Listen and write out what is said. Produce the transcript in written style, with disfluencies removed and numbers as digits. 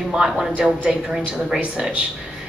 You might want to delve deeper into the research.